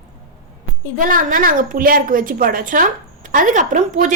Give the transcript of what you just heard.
இதெல்லாம் தான் நாங்கள் புள்ளையாருக்கு வச்சு படைச்சோம். அதுக்கப்புறம் பூஜை.